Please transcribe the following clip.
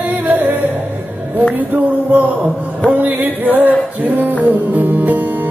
Baby, when you go to war, only if you have to.